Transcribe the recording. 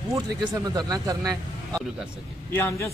पूरी तरीके से हमने धरना करना है, कर सके। ये हम जो।